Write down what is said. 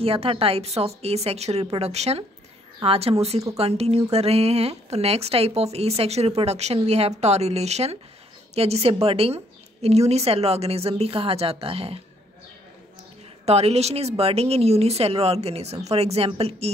किया था types of asexual reproduction, आज हम उसी को कंटिन्यू कर रहे हैं। तो next type of asexual reproduction we have torulation, या जिसे budding in unicellular organism भी कहा जाता है। Torulation is budding in unicellular organism, for example.